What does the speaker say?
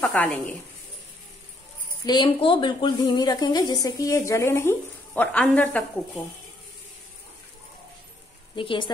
पका लेंगे। फ्लेम को बिल्कुल धीमी रखेंगे जिससे कि ये जले नहीं और अंदर तक कुक हो। देखिए इस